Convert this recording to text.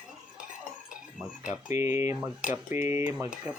Magkape, magkape, magkape.